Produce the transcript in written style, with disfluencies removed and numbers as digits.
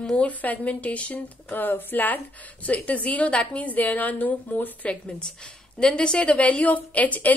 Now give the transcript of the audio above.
More fragmentation flag. So it is 0, that means there are no more fragments. Then they say the value of HLEG